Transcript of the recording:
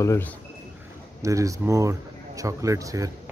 There is more chocolates here.